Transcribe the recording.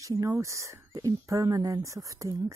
She knows the impermanence of things.